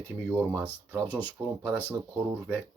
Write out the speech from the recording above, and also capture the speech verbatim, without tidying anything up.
Yormaz. Trabzonspor'un parasını korur ve